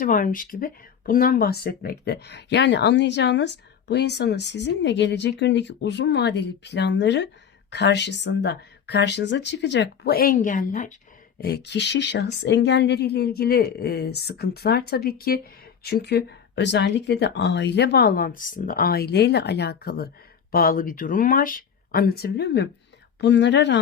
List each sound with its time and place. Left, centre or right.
0.0 s speech: left